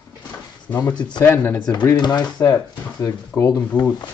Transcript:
It's number to 10, and it's a really nice set. It's a golden boot.